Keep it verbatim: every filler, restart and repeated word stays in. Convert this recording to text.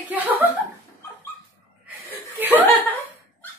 क्या? क्या?